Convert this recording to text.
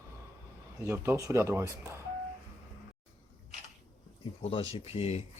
이제부터 수리하도록 하겠습니다. 보다시피.